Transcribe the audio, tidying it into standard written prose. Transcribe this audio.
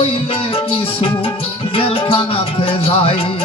হইলে কিছু জেলখানাতে যাই।